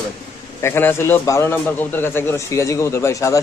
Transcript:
এখানে আসলে 12 নাম্বার কবুতর কাছে একজন সিরাজি কবুতর ভাই, সাদা।